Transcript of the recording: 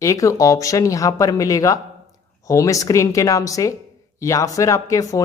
एक ऑप्शन यहाँ पर मिलेगा होम स्क्रीन के नाम से, या फिर आपके फ़ोन।